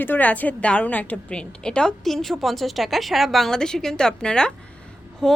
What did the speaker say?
ভিতরে আছে দারুণ একটা প্রিন্ট, এটাও 350 টাকা। সারা বাংলাদেশে কিন্তু আপনারা হোম।